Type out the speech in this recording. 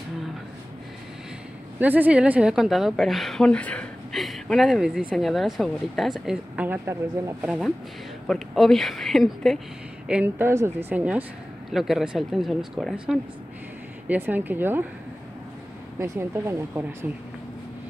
No sé si ya les había contado, pero una de mis diseñadoras favoritas es Agatha Ruiz de la Prada, porque obviamente en todos sus diseños lo que resaltan son los corazones. Ya saben que yo me siento doña corazón.